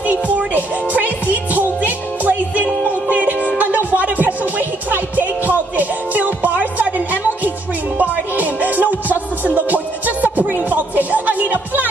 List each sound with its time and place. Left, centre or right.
0.0 s music: right